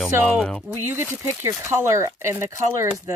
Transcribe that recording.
So you get to pick your color, and the color is the